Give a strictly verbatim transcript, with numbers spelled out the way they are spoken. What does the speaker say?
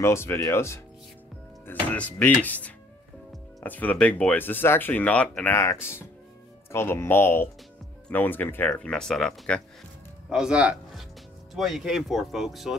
Most videos is this beast. That's for the big boys. This is actually not an axe. It's called a maul. No one's gonna care if you mess that up, okay? How's that? That's what you came for, folks. So